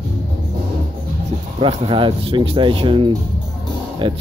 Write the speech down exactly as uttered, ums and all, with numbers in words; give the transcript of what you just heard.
Het ziet er prachtig uit. Swing Station. Het